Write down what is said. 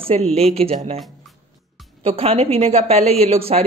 से लेके जाना है। तो खाने पीने का पहले ये लोग सारी।